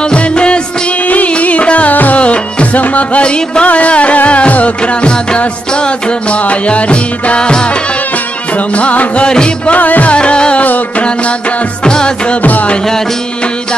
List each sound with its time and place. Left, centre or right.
0.0 s music: centre
9.8 s music: left
10.1 s music: centre
10.6 s music: left
11.8 s music: centre
12.4 s music: left